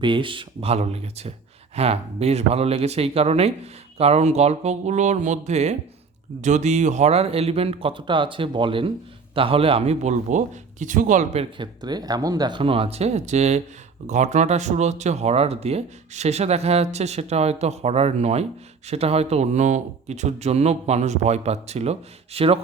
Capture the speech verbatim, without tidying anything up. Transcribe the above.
বেশ ভালো লেগেছে। হ্যাঁ, বেশ ভালো লেগেছে এই কারণেই, কারণ গল্পগুলোর মধ্যে যদি হরার এলিমেন্ট কতটা আছে বলেন, তাহলে আমি বলবো কিছু গল্পের ক্ষেত্রে এমন দেখানো আছে যে ঘটনাটা শুরু হচ্ছে হরার দিয়ে, শেষে দেখা যাচ্ছে সেটা হয়তো হরার নয়, সেটা হয়তো অন্য কিছুর জন্য মানুষ ভয় পাচ্ছিল, সেরকম।